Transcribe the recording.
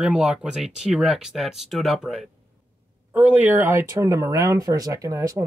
Grimlock was a T-Rex that stood upright. Earlier, I turned him around for a second. I just want